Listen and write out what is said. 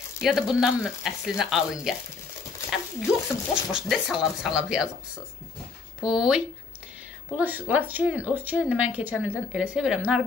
Ya da bundan əslini alın gətirin. Yoxsa boş-boş nə salam salam yazırsınız. Buy. Bu Los Çerini mən keçən ildən elə sevirəm.